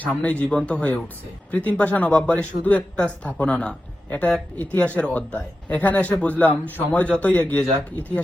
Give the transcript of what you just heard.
সামনেই জীবন্ত হয়ে উঠছে। পৃথিমপাশা নবাব বাড়ি শুধু একটা স্থাপনা না, এটা এক ইতিহাসের অধ্যায়। এখানে এসে বুঝলাম, সময় যতই এগিয়ে যাক, ইতিহাস।